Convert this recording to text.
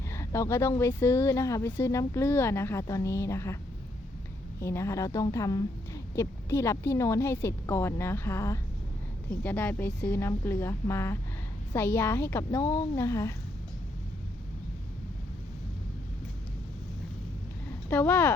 เราก็ต้องไปซื้อนะคะ ไปซื้อน้ำเกลือนะคะ ตอนนี้นะคะ นี่นะคะ เราต้องทำเก็บที่หลับที่นอนให้เสร็จก่อนนะคะ ถึงจะได้ไปซื้อน้ำเกลือมาใส่ยาให้กับน้องนะคะ แต่ว่า